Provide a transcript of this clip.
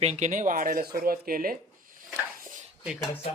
पिंकीने वाढायला सुरुवात केली. इकडं.